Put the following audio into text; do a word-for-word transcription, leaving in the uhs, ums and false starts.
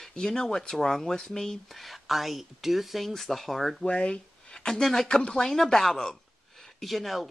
You know what's wrong with me? I do things the hard way, and then I complain about 'em. You know,